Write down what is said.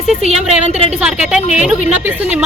CM Revanth Reddy సార్కి అయితే నేను విన్నపిస్తుంది.